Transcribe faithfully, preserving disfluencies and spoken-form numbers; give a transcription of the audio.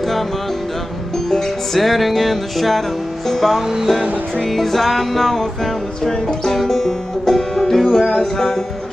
Come undone. Sitting in the shadows of bones and the trees, I know I found the strength to do as I.